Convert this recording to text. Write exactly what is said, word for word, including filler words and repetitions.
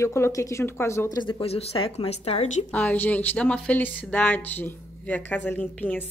Eu coloquei aqui junto com as outras, depois eu seco mais tarde. Ai, gente, dá uma felicidade ver a casa limpinha.